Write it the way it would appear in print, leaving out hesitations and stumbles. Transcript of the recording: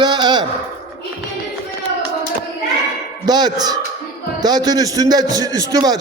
E. Dat. Datın üstünde üstü var.